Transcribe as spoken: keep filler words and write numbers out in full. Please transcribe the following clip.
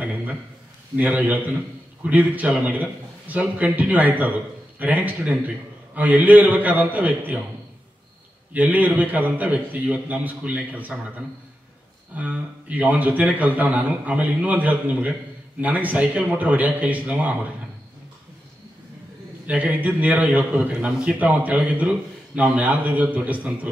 ನೇರವಾಗಿ ಹೇಳ್ತಾನೆ, ಕುಡಿಯೋದಕ್ಕೆ ಚಾಲು ಮಾಡಿದ. ಸ್ವಲ್ಪ ಕಂಟಿನ್ಯೂ ಆಯ್ತು ಅದು. ರ್ಯಾಂಕ್ ಸ್ಟೂಡೆಂಟ್ ರೀ ಅವ, ಎಲ್ಲೇ ಇರಬೇಕಾದಂಥ ವ್ಯಕ್ತಿ ಅವನು, ಎಲ್ಲೇ ಇರಬೇಕಾದಂಥ ವ್ಯಕ್ತಿ ಇವತ್ತು ನಮ್ಮ ಸ್ಕೂಲ್ನಾಗ ಕೆಲಸ ಮಾಡ್ತಾನೆ. ಈಗ ಅವನ ಜೊತೆನೇ ಕಲ್ತಾವ ನಾನು. ಆಮೇಲೆ ಇನ್ನೂ ಒಂದು ಹೇಳ್ತೀನಿ ನಿಮ್ಗೆ, ನನಗೆ ಸೈಕಲ್ ಮೋಟ್ರ್ ಹೊಡ್ಯಾಕ ಕಲಿಸಿದವ ಅವ್ರೆ. ಯಾಕಂದ್ರೆ ಇದ್ದಿದ್ದು ನೇರವಾಗಿ ಹೇಳ್ಕೋಬೇಕ್ರಿ, ನಮ್ಕಿಂತ ಅವ್ನು ತೆಳಗಿದ್ರು ನಾವು ಮ್ಯಾಲ್ದ ದೊಡ್ಡ ಸ್ಥಾನ.